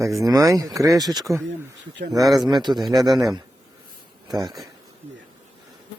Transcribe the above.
Так, знімай кришечку. Зараз ми тут гляданем. Так.